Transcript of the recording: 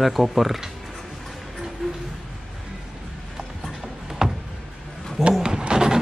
Koper. Oh.